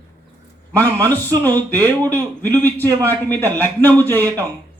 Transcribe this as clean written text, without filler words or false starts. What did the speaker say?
మన మనస్సును దేవుడు విలువిచ్చే వాటి మీద లగ్నము చేయటం.